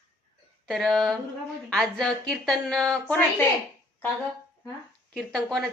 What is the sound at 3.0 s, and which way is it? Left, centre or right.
Speech, centre.